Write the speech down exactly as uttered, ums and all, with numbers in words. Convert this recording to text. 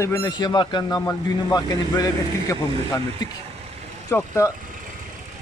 Birine şey varken, normal düğünüm varken böyle bir etkinlik yapalım diye tahmin ettik. Çok da.